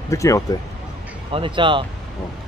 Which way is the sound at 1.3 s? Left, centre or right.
Centre.